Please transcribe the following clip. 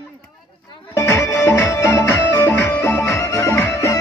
(no speech)